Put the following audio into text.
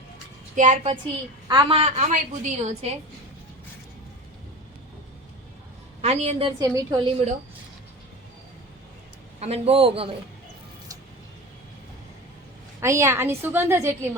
ત્યાર પછી આમાંય પુદીનો છે. આની અંદર છે મીઠો લીમડો. આ મને બહુ ગમે. અહીંયા આની સુગંધ જ એટલી.